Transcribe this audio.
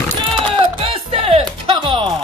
Yeah, beste! Come on!